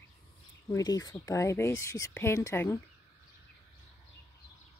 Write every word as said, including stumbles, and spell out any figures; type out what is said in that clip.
Ready for babies. She's panting.